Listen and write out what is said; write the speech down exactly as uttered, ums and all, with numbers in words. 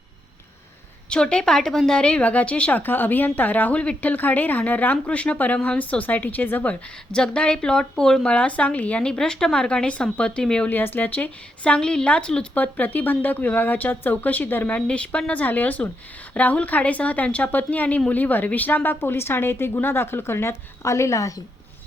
छोटे पाटबंधारे विभागाचे शाखा अभियंता राहुल विठ्ठल खाडे, राहणार रामकृष्ण परमहंस सोसायटीचे जवळ, जगदाळे प्लॉट, पोळ मळा, सांगली यांनी भ्रष्ट मार्गाने संपत्ती मिळवली असल्याचे सांगली लाचलुचपत प्रतिबंधक विभागाच्या चौकशी दरम्यान निष्पन्न झाले असून राहुल खाडेसह त्यांच्या पत्नी आणि मुलीवर विश्रामबाग पोलीस ठाणे येथे गुन्हा दाखल करण्यात आलेला आहे.